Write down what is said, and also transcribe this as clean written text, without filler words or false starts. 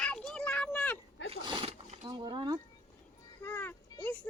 रानात. रानात. हा.